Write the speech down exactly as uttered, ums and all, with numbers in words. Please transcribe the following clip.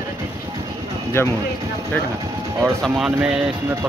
जम्मू, ठीक है। और सामान में इसमें।